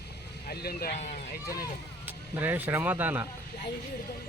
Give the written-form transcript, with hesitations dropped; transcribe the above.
ಅಲ್ಲಿ ಒಂದು ಐದು ಜನ ಇದ್ದಾರೆ. ಅಂದರೆ ಶ್ರಮದಾನ.